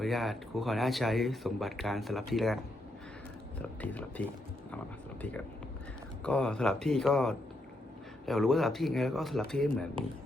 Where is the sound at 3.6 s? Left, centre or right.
Centre.